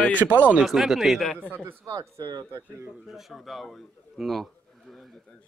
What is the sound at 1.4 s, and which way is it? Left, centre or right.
Speech, right.